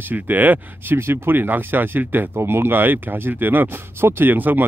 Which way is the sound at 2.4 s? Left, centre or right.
Right.